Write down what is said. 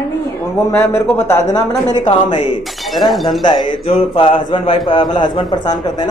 वो मैं मेरे को बता देना ना, मेरे काम है ये, मेरा धंधा है ये, जो हस्बैंड वाइफ मतलब हस्बैंड परेशान करते हैं ना।